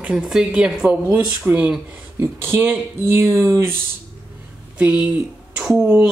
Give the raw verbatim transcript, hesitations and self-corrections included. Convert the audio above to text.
Config info blue screen, you can't use the tools.